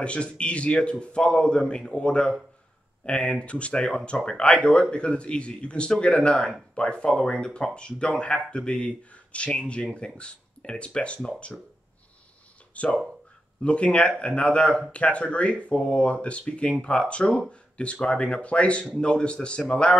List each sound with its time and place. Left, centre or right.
0.0 s speech: left
12.7 s speech: left